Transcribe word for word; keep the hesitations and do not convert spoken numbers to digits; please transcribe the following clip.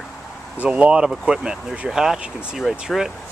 There's a lot of equipment. There's your hatch, you can see right through it.